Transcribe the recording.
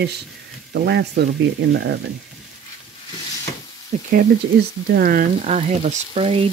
The last little bit in the oven. The cabbage is done. I have a sprayed